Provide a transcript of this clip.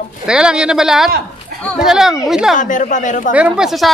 Teka lang, yan na ba lahat? Teka lang, wait lang. Meron pa, meron pa. Meron pa sa.